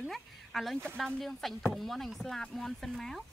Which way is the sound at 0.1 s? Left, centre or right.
Centre.